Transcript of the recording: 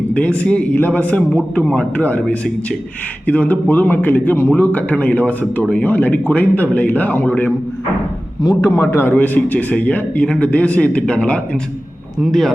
தேசிய இலவச மூட்டு மாற்று அறுவை சிகிச்சை. இது வந்து பொதுமக்களுக்கு முழு கட்டண இலவசத்தோடையும் இல்லாட்டி குறைந்த விலையில் அவங்களுடைய மூட்டு மாற்று அறுவை சிகிச்சை செய்ய இரண்டு தேசிய திட்டங்களாக இந்திய.